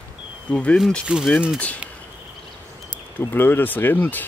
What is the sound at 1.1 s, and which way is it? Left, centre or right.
Speech, centre.